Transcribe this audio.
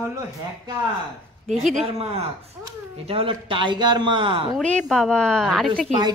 হলো হ্যাকার। দেখি দেখি। মাস্ক। এটা হলো টাইগার মাস্ক। ওরে বাবা, আরেকটা কি?